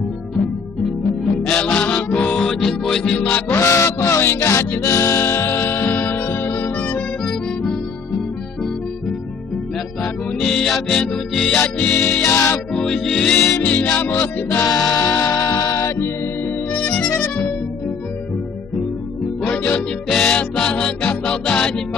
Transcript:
Ela arrancou, depois esmagou com ingratidão. Nessa agonia, vendo dia a dia fugir minha mocidade. Por Deus te peço, arranca a saudade.